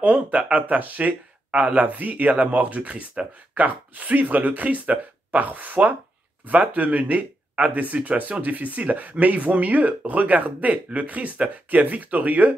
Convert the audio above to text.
Honte attachée à la vie et à la mort du Christ. Car suivre le Christ, parfois, va te mener à des situations difficiles. Mais il vaut mieux regarder le Christ qui est victorieux.